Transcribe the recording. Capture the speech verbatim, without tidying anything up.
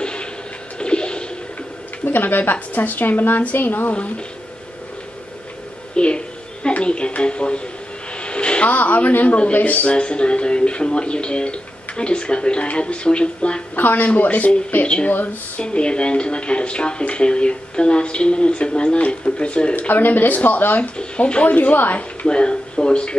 We're gonna go back to test chamber nineteen, aren't we? Here, let me get that for you. Ah, I remember all The biggest this. lesson I learned from what you did. I discovered I have a sort of black box Can't remember what this bit feature. was. In the event of a catastrophic failure, the last two minutes of my life were preserved. I remember this part though. Oh boy, do I. Well, forced.